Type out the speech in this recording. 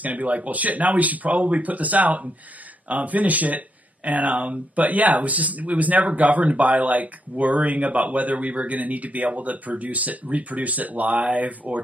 going to be like, well, shit, now we should probably put this out and finish it. And, but yeah, it was never governed by like worrying about whether we were going to need to be able to reproduce it live or